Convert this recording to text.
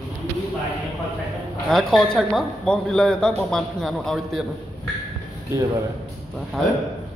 ហើយ call check មកបង delay ទៅបងបានផ្ញើនោះឲ្យទៀត ជាបាទ បាទហើយ។